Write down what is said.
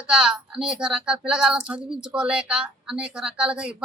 అనేక రకాల పిల్లగాళ్ళని చదివించుకోలేక అనేక రకాలుగా.